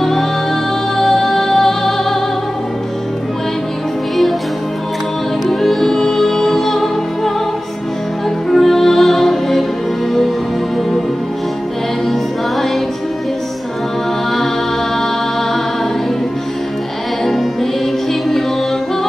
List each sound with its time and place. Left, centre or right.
0.0 s music: centre
5.5 s music: centre
8.5 s music: centre
17.2 s music: centre